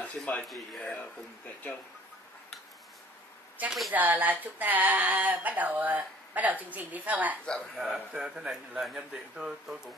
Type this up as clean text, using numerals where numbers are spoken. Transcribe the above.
Xin mời chị Phùng Tuệ Châu. Chắc bây giờ là chúng ta bắt đầu chương trình đi không ạ? Dạ. Thế này là nhân tiện tôi cũng.